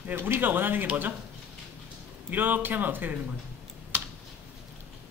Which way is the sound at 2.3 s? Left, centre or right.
Right.